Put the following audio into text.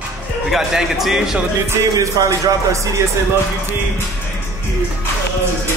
We got Danka T, show the new tee. We just finally dropped our CDSA Love You tee.